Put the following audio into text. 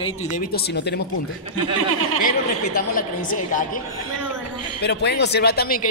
Crédito y débito si no tenemos puntos. Pero respetamos la creencia de cada quien. Bueno, ¿verdad? Pero pueden observar también que